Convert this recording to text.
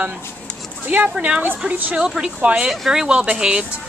But yeah, for now he's pretty chill, pretty quiet, very well behaved.